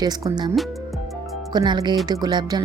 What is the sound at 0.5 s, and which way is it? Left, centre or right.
Music, centre.